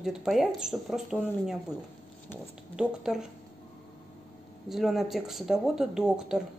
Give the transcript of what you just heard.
Где-то появится, чтобы просто он у меня был. Вот. Доктор. Зеленая аптека садовода, доктор.